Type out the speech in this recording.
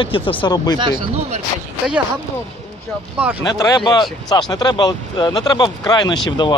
Це все робити. Саша, номер кажіть. Та я гамном лучше обмажу. Не треба, Саш, не треба в крайнощі вдавати.